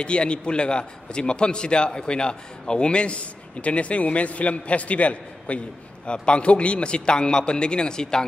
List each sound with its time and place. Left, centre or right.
0.0 s a man's voice: left
6.0 s a man's voice: left